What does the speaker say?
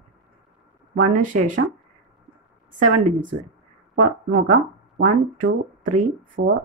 1-ന് ശേഷം 7 ഡിജിറ്റ്സ് വരും. അപ്പോൾ നോക്കാം, 1 2 3 4.